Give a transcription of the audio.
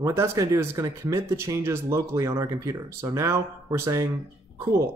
what that's going to do is it's going to commit the changes locally on our computer. So now we're saying, cool,